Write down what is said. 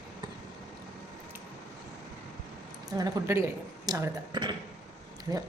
അങ്ങനെ ഫുഡടി കഴിഞ്ഞു രാവിലത്തെ. ഇനി.